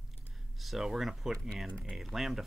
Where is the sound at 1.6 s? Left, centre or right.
Centre.